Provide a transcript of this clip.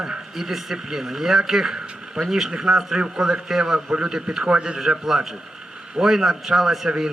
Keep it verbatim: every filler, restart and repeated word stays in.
І дисципліна. Ніяких панічних настроїв в колективах, бо люди підходять, вже плачуть. Ой, почалася війна.